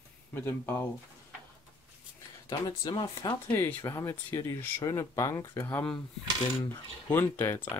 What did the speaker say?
Mit dem Bau. Damit sind wir fertig. Wir haben jetzt hier die schöne Bank. Wir haben den Hund, der jetzt